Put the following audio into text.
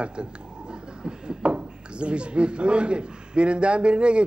Artık. Kızım hiç bitmiyor ki. Birinden birine.